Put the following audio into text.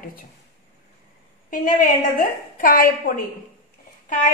പിന്നെ വേണ്ടത് കായപ്പൊടി.